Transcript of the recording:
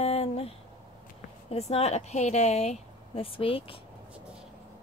It is not a payday this week.